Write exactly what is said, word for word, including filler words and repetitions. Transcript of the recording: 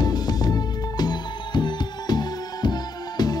(no speech)